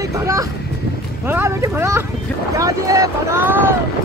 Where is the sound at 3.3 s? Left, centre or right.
Right.